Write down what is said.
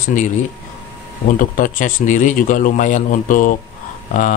Sendiri, untuk touchnya sendiri juga lumayan untuk.